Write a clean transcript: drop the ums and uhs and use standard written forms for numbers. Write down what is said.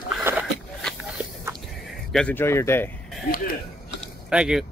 You guys enjoy your day. You too. Thank you.